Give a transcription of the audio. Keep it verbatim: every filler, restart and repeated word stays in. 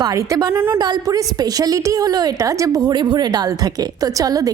বাড়িতে বানানো ডালপুরির স্পেশালিটি হলো এটা যে ভরে ভরে ডাল থাকে। তো চলো।